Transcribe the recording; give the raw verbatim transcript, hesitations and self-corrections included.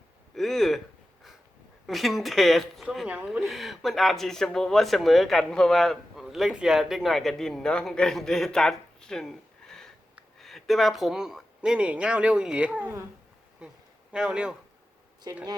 เออวินเทจ ช่วงหยังวุ้น มันอาจสิสมว่าเสมอกันเพราะว่าเรื่องเทียเด็กหน่อยกับดินเนาะมันก็ได้ตัด แต่ว่าผมนี่นี่เงาเร็วอีหลี อืม เงาเร็ว เส้นใหญ่